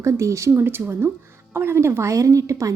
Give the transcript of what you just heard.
ദേഷ്യം കൊണ്ട് ചുവന്നു. അവൾ അവന്റെ വയറിനിട്ട്.